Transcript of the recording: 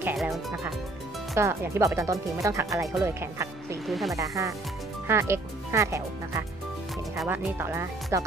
ขนแล้วนะคะ ก็อย่างที่บอกไปตอนต้นคือไม่ต้องถักอะไรเขาเลยแขนถักสีพื้นธรรมดา5 5x 5 แถวนะคะ เห็นไหมคะว่านี่ต่อละเรา